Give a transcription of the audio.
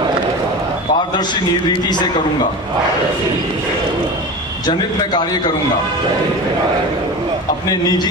पारदर्शी रीति से करूंगा। जनहित में कार्य करूंगा। अपने निजी।